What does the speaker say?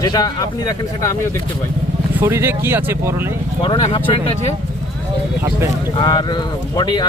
যেটা আপনি দেখেন সেটা আমিও দেখতে পাই। শরীরে কি আছে পরনে? পরনে হাফ প্যান্ট আছে। Half pant. আর বডি।